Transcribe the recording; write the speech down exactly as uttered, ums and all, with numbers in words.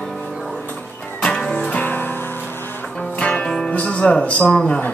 This is a song uh,